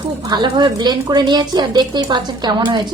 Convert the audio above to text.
খুব ভালোভাবে ব্লেন্ড করে নিয়েছি আর দেখতেই পাচ্ছেন কেমন হয়েছে।